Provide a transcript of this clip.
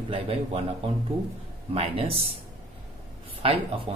By 1 upon 2 minus 5 upon.